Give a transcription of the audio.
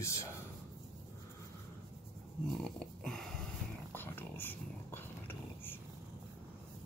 Oh, more cuddles, more cuddles.